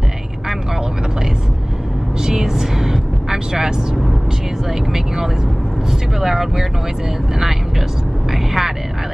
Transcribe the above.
Day. I'm all over the place. I'm stressed. She's like making all these super loud, weird noises, and I had it. I